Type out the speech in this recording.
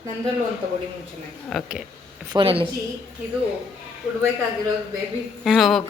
ನಂದ್ರಲ್ಲೂ ಒಂದು ತಗೊಳ್ಳಿ ಮುಂಚೆನೆ. ಓಕೆ, ಫೋನಲ್ಲಿ. ಇದು ಉಡ್ಬೇಕಾಗಿರೋದು ಬೇಬಿ.